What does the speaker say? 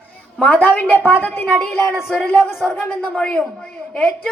മാതാവിന്റെ പാദത്തിനടിയിലാണ് സുരലോക സ്വർഗം എന്ന മൊഴിയും ഏറ്റവും.